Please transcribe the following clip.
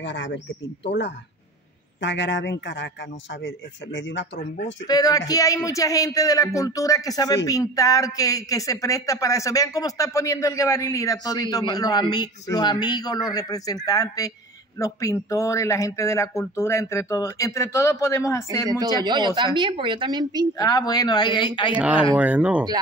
Grave, el que pintó la... Está grave en Caracas, no sabe, le dio una trombosis. Pero aquí hay mucha gente de la cultura que sabe pintar, que se presta para eso. Vean cómo está poniendo el Guevara y Lira, todito, los amigos, los representantes, los pintores, la gente de la cultura, entre todos. Entre todos podemos hacer muchas cosas. Yo también, porque yo también pinto. Ah, bueno, ahí está. Ah, bueno.